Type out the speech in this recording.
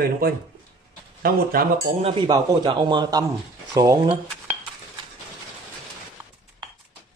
ลงไป ทั้งหมด3กระป๋องนะพี่บ่าวก็จะเอามาตำ2นะ